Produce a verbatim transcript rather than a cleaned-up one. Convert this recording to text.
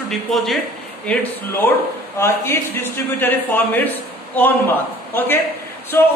Deposit its load. Uh, each distributary form its own mouth. Okay. So.